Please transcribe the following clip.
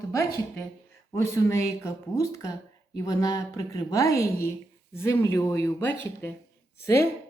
Бачите, ось у неї капустка, і вона прикриває її землею. Бачите, це